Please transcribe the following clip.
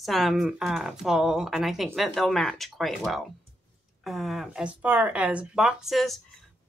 some fall, and I think that they'll match quite well. As far as boxes,